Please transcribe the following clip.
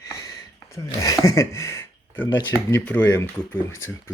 То наче Дніпро я купив цю.